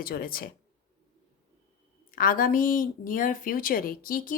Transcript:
চলেছে। আগামী নিয়ার ফিউচারে কী কী।